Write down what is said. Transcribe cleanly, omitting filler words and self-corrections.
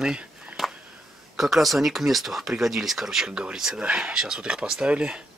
Как раз они к месту пригодились, короче, как говорится, да. Сейчас вот их поставили.